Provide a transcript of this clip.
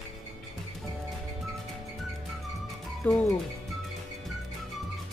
2.